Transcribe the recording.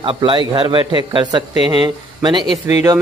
Apply घर बैठे कर सकते हैं। मैंने इस वीडियो में।